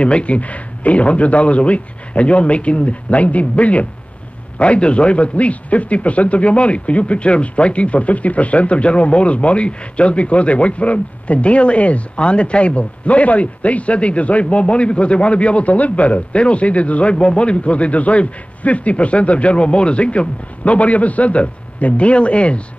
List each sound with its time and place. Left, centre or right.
0.0 s speech: left